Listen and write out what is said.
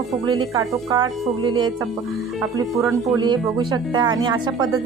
फुगलेली, काटोकाट फुगलेली आहे आपली पुरणपोळी आहे, बघू शकता. आणि अशा पद्धतीने.